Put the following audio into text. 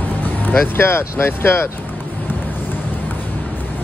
Nice catch, nice catch.